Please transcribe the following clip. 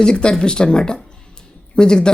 Music therapist అనమాట. Music.